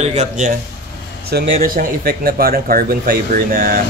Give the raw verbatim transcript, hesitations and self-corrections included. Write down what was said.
Cap niya. So meron siyang effect na parang carbon fiber na.